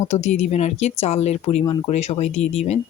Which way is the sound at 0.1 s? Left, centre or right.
Left.